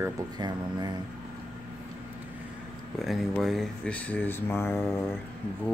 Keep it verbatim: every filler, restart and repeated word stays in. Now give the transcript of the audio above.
Terrible camera, man. But anyway, this is my uh,